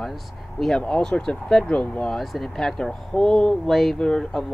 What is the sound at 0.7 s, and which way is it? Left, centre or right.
Speech, left.